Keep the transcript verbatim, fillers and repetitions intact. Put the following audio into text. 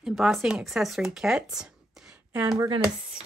embossing accessory kit. And we're gonna